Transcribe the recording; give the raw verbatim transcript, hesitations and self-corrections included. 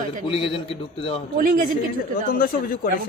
Pulling এজেন্টকে ঢুকতে দেওয়া হচ্ছে। পোলিং এজেন্টকে ঢুকতে দেওয়া রতন দাস অভিযোগ করেছে।